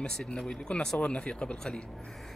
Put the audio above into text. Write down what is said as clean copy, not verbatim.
المسجد النبوي اللي كنا صورنا فيه قبل قليل.